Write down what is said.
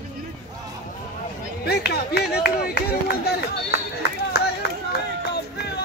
Venga, bien, esto es lo que quiero, weón, dale. Dale, Benja.